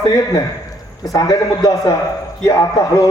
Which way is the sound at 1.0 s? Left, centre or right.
Left.